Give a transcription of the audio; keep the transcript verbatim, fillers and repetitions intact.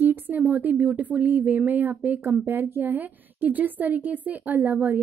Keats ने बहुत ही beautifully वे में यहाँ पे कंपेयर किया है कि जिस तरीके से अ लवर।